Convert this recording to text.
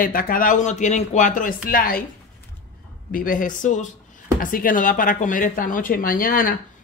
Cada uno tiene 4 slices. Vive Jesús. Así que nos da para comer esta noche y mañana.